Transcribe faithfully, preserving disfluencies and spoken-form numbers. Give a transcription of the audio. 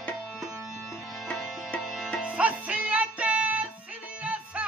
سسيءَ جي سريءَ۔